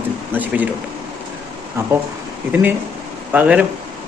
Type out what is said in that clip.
നശിപ്പിച്ചിട്ടുണ്ട്. അപ്പോൾ ഇതിന് പകരം